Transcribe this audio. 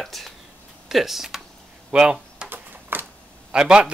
This. Well, I bought